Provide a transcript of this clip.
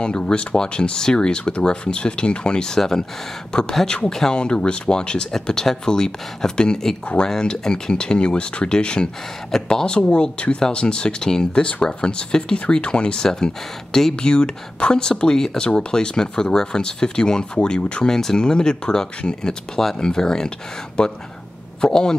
Wristwatch in series with the reference 1527. Perpetual calendar wristwatches at Patek Philippe have been a grand and continuous tradition. At Baselworld 2016, this reference, 5327, debuted principally as a replacement for the reference 5140, which remains in limited production in its platinum variant. But for all